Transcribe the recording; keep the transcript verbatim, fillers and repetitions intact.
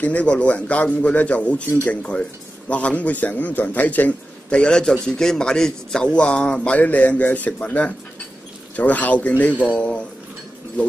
見呢個老人家咁，佢咧就好尊敬佢。哇！咁佢成日咁同人睇症，第日咧就自己買啲酒啊，買啲靚嘅食物咧，就去孝敬呢個老。